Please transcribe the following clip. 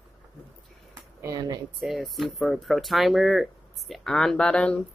And it says C for Protimer. It's the on button.